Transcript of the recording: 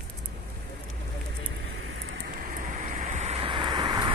Walang nakalagay na.